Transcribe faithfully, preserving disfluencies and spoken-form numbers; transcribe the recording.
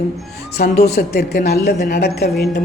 சந்தோஷத்திற்கு நல்லது நடக்க வேண்டும்.